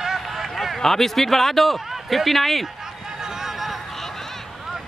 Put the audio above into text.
आप स्पीड बढ़ा दो। 59।